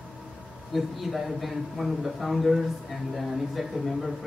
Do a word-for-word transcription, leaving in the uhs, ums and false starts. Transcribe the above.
With Eid, I have been one of the founders and an executive member for.